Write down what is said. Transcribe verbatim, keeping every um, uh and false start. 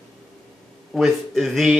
With the